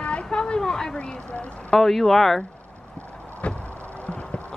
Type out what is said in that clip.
I probably won't ever use those. Oh, you are.